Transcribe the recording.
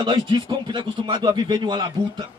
Nós descomprida, acostumado a viver em uma labuta.